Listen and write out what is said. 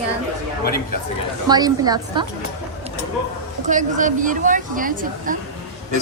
Marienplatz'a geldik. Marienplatz'ta. O kadar güzel bir yeri var ki gerçekten.